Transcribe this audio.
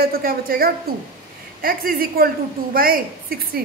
तो क्या बचेगा 2, x is equal to 2 by 16।